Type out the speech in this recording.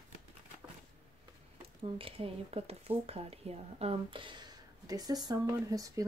Okay, you've got the Fool card here. This is someone who's feeling